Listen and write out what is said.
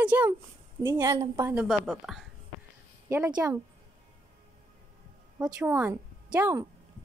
Jump! Hindi niya alam paano bababa. Yalla, jump. What you want? Jump!